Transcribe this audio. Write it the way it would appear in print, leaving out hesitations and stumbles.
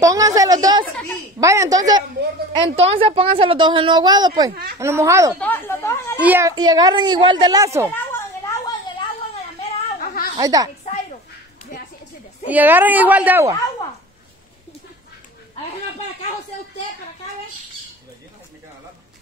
Pónganse los dos. Vaya, entonces pónganse los dos en lo aguado, pues, en lo mojado. Y agarren igual de lazo. En el agua, en el agua, en la mera agua. Ahí está. Y agarren igual de agua. A ver, para acá, José, usted, para acá, ve.